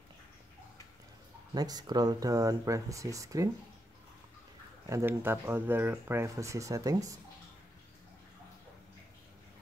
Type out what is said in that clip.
Next, scroll down privacy screen and then tap other privacy settings.